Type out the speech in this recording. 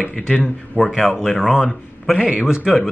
It didn't work out later on, but hey, it was good.